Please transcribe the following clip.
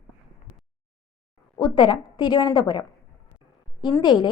ഉത്തരം തിരുവനന്തപുരം. ഇന്ത്യയിലെ